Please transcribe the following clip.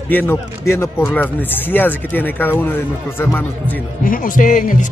Viendo por las necesidades que tiene cada uno de nuestros hermanos tusinos. Usted en el